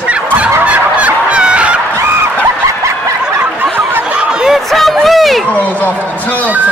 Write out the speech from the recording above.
Bitch, I'm weak. Clothes off the tub.